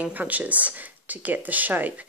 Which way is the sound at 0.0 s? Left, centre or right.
Right.